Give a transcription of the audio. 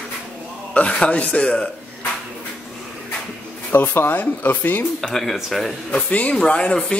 How do you say that? Ophime? Ophime? I think that's right. Ophime? Ryan Ophime?